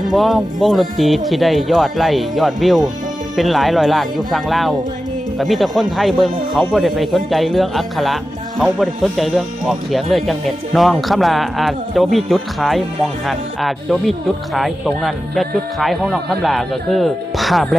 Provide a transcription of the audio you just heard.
บ่วงดนตรีที่ได้ยอดไลค์ยอดวิวเป็นหลายร้อยล้านอยู่ฝั่งลาว ก็มีแต่คนไทยเบิ่ง เขาบ่ได้ไปสนใจเรื่องอักขระ เขาบ่ได้สนใจเรื่องออกเสียงเลยจักเม็ด น้องคำหล้าอาจจะบ่มีจุดขายหม่องหั้น อาจจะบ่มีจุดขายตรงนั้น แต่จุดขายของน้องคำหล้าก็คือ ภาพแ